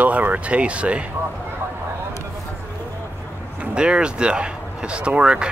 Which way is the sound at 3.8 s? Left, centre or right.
Centre.